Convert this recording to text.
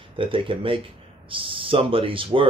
that they can make somebody's work.